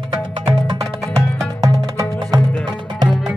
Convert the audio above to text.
(no speech)